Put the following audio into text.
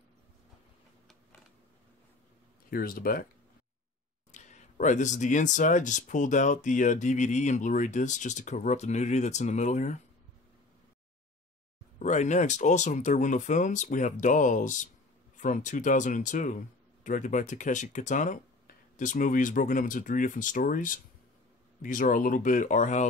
Here's the back. Right, this is the inside. Just pulled out the DVD and Blu-ray disc just to cover up the nudity that's in the middle here. Right, next, also from Third Window Films, we have Dolls from 2002, directed by Takeshi Kitano. This movie is broken up into three different stories. These are a little bit art house.